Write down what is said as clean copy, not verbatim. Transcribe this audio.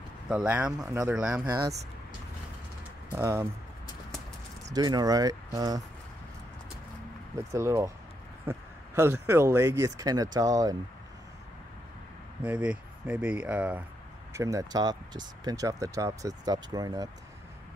The lamb, another lamb has. It's doing all right. Looks a little leggy. It's kind of tall, and maybe trim that top. Just pinch off the top so it stops growing up.